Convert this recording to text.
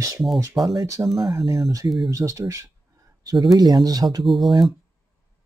Small spotlights in there, and then the two wee resistors. So the wee lenses have to go over them.